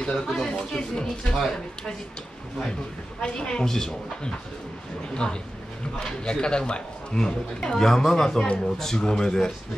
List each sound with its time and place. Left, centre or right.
0.0 s a man's voice: centre
3.2 s a man's voice: left
3.6 s a man's voice: centre
5.1 s a man's voice: left
7.2 s a man's voice: centre